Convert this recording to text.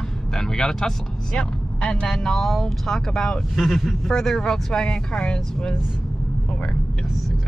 Then we got a Tesla. So. Yep. And then I'll talk about further Volkswagen cars was over. Yes, exactly.